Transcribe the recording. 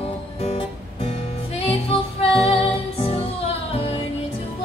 Faithful friends who are near to